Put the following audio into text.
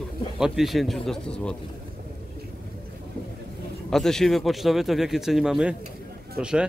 Od 50 do 100 zł. A te siwe pocztowe to w jakiej cenie mamy? Proszę?